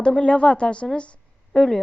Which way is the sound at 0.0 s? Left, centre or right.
Centre.